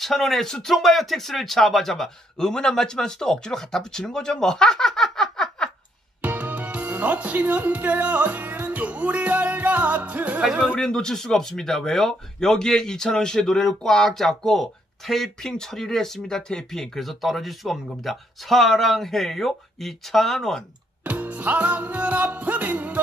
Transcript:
이찬원의 스트롱바이오틱스를 잡아 잡아. 음은 안 맞지만서도 억지로 갖다 붙이는 거죠 뭐. 놓치면 깨어지는 유리알 같은. 하지만 우리는 놓칠 수가 없습니다. 왜요? 여기에 이찬원 씨의 노래를 꽉 잡고 테이핑 처리를 했습니다. 테이핑. 그래서 떨어질 수가 없는 겁니다. 사랑해요 이찬원. 사랑은 아픔인.